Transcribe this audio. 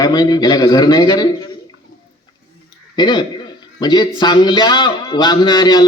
माहिती याला का घर नाही का रे? हे ना, म्हणजे चांगल्या वागणाऱ्याला.